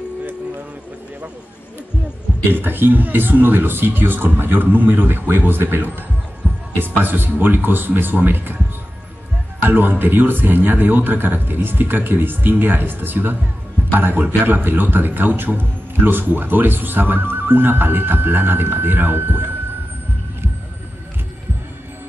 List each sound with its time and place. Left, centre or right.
2.5 s a man's voice: right
6.4 s music: right
6.8 s a man's voice: right
9.6 s a man's voice: right